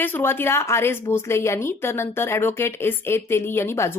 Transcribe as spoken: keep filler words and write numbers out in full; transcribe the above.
सुरुवातीला R S Bhosale यांनी तर नंतर advocate S A तेली यांनी बाजू.